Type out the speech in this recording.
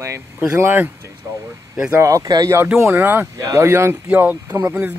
Lane. Christian Lane? Jay Stallworth. That's all. Okay, y'all doing it, huh? Yeah. Y'all young, y'all coming up in this.